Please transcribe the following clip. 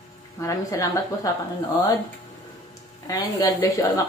Maraming salamat po sa panonood. And God bless you all mga